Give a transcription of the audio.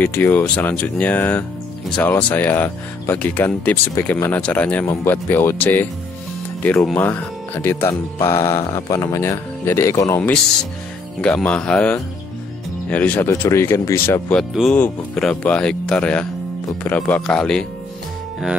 Video selanjutnya insya Allah saya bagikan tips bagaimana caranya membuat BOC di rumah, jadi tanpa apa namanya, jadi ekonomis, nggak mahal. Jadi satu jerigen bisa buat beberapa hektar ya, beberapa kali.